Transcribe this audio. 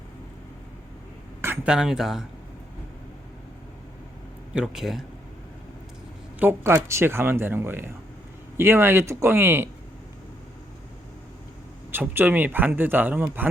간단합니다. 이렇게 똑같이 가면 되는 거예요. 이게 만약에 뚜껑이 접점이 반대다 그러면.